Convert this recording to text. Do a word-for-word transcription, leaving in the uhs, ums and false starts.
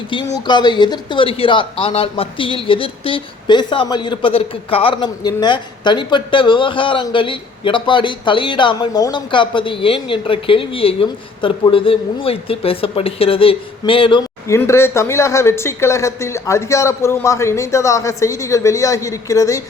திமுகவை எதிர்த்து வருகிறார். ஆனால் மத்தியில் எதிர்த்து பேசாமல் இருப்பதற்கு காரணம் என்ன? தனிப்பட்ட விவகாரங்களில் எடப்பாடி தலையிடாமல் மௌனம் காப்பது ஏன் என்ற கேள்வியையும் தற்பொழுது முன்வைத்து பேசப்படுகிறது. மேலும் இன்று தமிழக வெற்றிக் கழகத்தில் அதிகாரப்பூர்வமாக இணைந்ததாக செய்திகள் வெளியாகியிருக்கிறது.